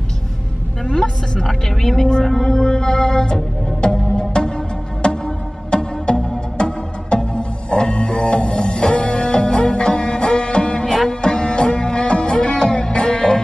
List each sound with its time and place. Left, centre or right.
0.9 s a woman's voice: centre
3.8 s music: left
10.9 s music: centre